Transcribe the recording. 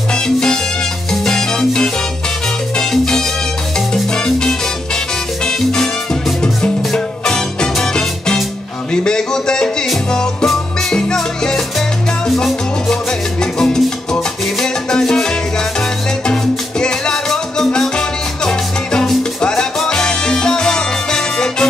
A mí me gusta el chivo con vino y el pescado con jugo de limón. Con pimienta yo le gano el lechón y el arroz con jamón y tocino. Para ponerle sabor un medio.